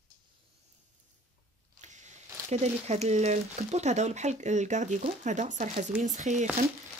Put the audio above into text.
كذلك هذا الكبوط هذا ولا بحال الكارديغون، هذا صراحة زوين سخيخن.